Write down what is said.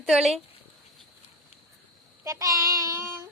തോളി.